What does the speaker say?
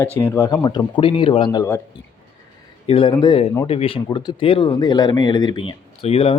நிர்வாகம் மற்றும் குடிநீர் வழங்கல் இதிலிருந்து நோட்டிஃபிகேஷன் கொடுத்து தேர்வு வந்து எல்லாருமே எழுதியிருப்பீங்க. ஸோ இதில் வந்து.